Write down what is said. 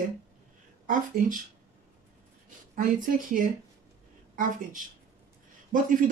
Half inch, and you take here half inch. But if you